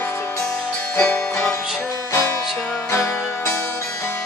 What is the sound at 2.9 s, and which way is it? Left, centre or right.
Music, left.